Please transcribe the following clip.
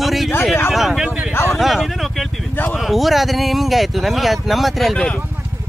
ಊರಾದ್ರೆ ನಿಮ್ಗೆ ಆಯ್ತು, ನಮಗೆ ನಮ್ಮ ಹತ್ರ ಹೇಳ್ಬೇಡಿ.